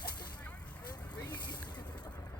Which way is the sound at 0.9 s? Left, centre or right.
Left.